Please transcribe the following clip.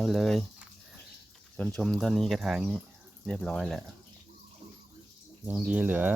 เลย ชวนชมต้นนี้กระถางนี้เรียบร้อยแล้ว ยังดีเหลือ